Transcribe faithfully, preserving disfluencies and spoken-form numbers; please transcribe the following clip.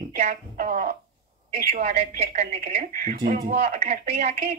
क्या इशू आ रहा है चेक करने के लिए। और जी जी। वो घर पे ही आके।